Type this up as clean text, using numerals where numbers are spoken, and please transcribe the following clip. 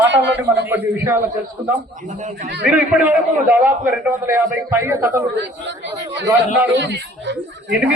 మాటల్లోని మనం కొన్ని విషయాలు తెలుసుకుందాం. మీరు ఇప్పటి వరకు దాదాపుగా 250 పైగా కథలు రాసినారు. 8.